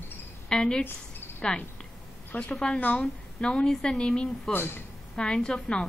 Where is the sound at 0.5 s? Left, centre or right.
Centre.